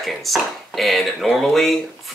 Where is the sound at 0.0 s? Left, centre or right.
Centre.